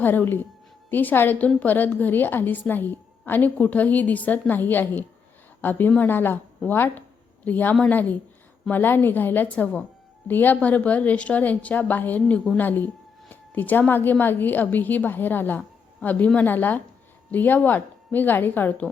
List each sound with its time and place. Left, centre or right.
0.0 s a woman's voice: left